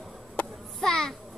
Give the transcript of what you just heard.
Fa.